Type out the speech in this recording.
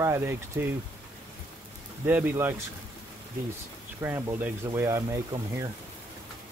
Fried eggs too. Debbie likes these scrambled eggs the way I make them here.